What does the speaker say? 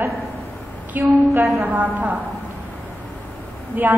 क्यों कर रहा था? The